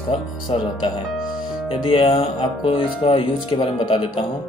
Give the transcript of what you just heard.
का असर रहता है। यदि आपको इसका यूज के बारे में बता देता हूँ।